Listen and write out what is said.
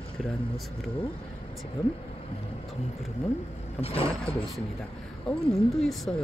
그러한 모습으로 지금 검구름은 형상을 하고 있습니다. 눈도 있어요.